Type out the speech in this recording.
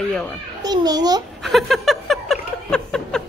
Ела. Пельмени.